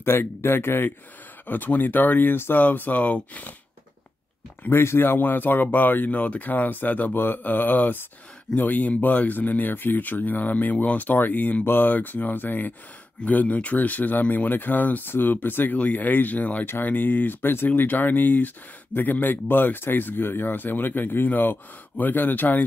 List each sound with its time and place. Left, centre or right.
0.0 s speech: left
1.5 s speech: left
4.6 s speech: left